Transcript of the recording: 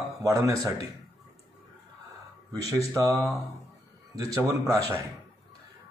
वाढवण्यासाठी विशेषतः जे च्यवनप्राश आहे.